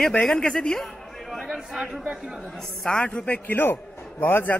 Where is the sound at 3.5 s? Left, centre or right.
Left.